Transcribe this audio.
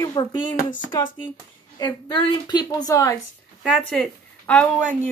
For being disgusting and burning people's eyes. That's it. I will end you.